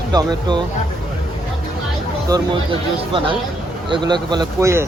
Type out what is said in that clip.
Tomato, তরমুজ juice বানায়, এগুলোকে বলে কোয়ে।